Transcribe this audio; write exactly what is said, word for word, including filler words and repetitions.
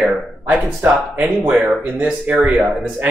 I can stop anywhere in this area, in this